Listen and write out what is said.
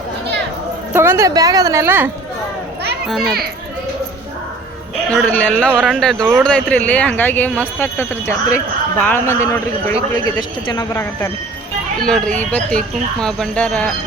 ತಗೊಂಡ್ರೆ ಬ್ಯಾಗ್ ಅದನ್ನೆಲ್ಲ. ಹಾಂ, ನೋಡ್ರಿ ನೋಡ್ರಿ, ಇಲ್ಲೆಲ್ಲ ಹೊರಂಡೆ ದೊಡ್ಡದೈತ್ರಿ ಇಲ್ಲಿ. ಹಂಗಾಗಿ ಮಸ್ತ್ ಆಗ್ತೈತ್ರಿ ಜಾತ್ರೆ. ಭಾಳ ಮಂದಿ ನೋಡ್ರಿ, ಬೆಳಿಗ್ಗೆ ಬೆಳಿಗ್ಗೆ ಇದೆಷ್ಟು ಜನ ಬರಾಕತ್ತಾರ. ಇಲ್ಲಿ ನೋಡ್ರಿ, ಈ ಬತ್ತಿ, ಕುಂಕುಮ, ಭಂಡಾರ.